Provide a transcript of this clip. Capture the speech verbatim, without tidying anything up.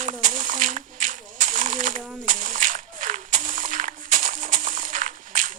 Böyle oldu. Şu an videoya devam ediyoruz.